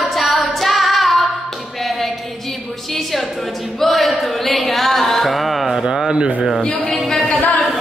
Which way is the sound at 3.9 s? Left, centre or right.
Centre.